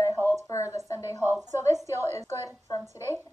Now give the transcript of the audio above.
I hauled for the Sunday haul. So this deal is good from today.